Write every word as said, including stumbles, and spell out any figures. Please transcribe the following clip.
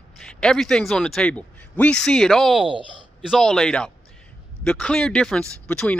Everything's on the table. We see it all. It's all laid out. The clear difference between